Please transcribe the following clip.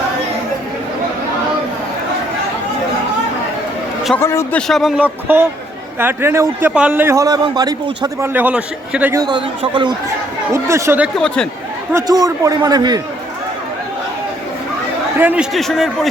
সকলের উদ্দেশ্য এবং লক্ষ্য ট্রেনে উঠতে পারলেই হলো এবং বাড়ি পৌঁছাতে পারলে হলো, সেটাই কিন্তু তাদের সকলের উদ্দেশ্য। দেখতে পাচ্ছেন প্রচুর পরিমাণে ভিড় ট্রেন স্টেশনের।